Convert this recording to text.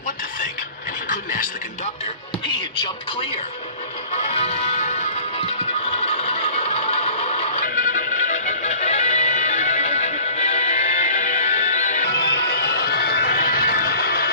What to think, and he couldn't ask the conductor. He had jumped clear.